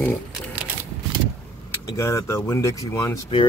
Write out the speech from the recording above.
I got it at the Winn-Dixie Wine and Spirit.